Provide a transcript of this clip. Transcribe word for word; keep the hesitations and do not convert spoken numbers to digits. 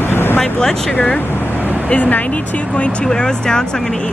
My blood sugar is ninety-two, going two arrows down, so I'm gonna eat.